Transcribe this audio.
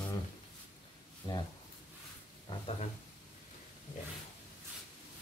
Lihat, rata kan? Oke.